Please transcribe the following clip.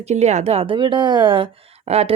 இல்லையா, அதை விட.